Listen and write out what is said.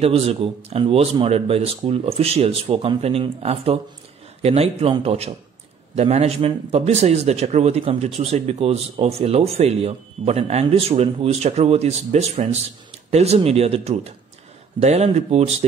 Hours ago and was murdered by the school officials for complaining after a night-long torture. The management publicized that Chakravarti committed suicide because of a love failure, but an angry student who is Chakravarti's best friend tells the media the truth. Dayalan reports the